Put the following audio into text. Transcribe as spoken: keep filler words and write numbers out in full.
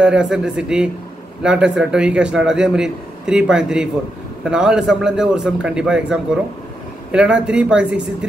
Eccentricity, latus rectum, equation. அதே மாதிரி three point three four, இந்த நாலு சம்லேருந்தே ஒரு சம் கண்டிப்பாக எக்ஸாம்க்கு வரும். இல்லைனா three point six three.